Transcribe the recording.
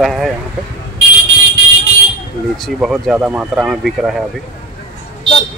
है यहाँ पे लीची बहुत ज़्यादा मात्रा में बिक रहा है अभी।